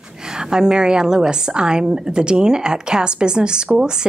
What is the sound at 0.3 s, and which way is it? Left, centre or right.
Speech, centre.